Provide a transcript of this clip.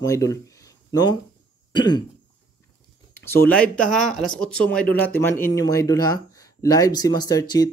Mga idol, no? So live ta ha, alas 8 mga idol ha, timan-in nyo mga idol ha. Live si Master Chito.